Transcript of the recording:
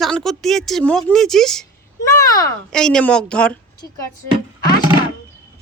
স্নান করতে যাচ্ছিস, মগ নিয়েছিস? না। এই নে মগ ধর। ঠিক আছে, আসলাম।